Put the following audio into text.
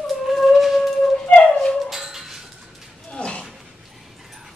Oh.